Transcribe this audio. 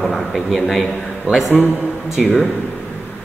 ລານໄປຮຽນໃນ Lesson 2.